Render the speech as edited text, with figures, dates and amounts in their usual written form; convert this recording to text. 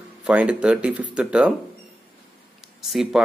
Find 35th term. C part.